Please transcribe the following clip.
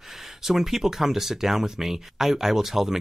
So when people come to sit down with me, I will tell them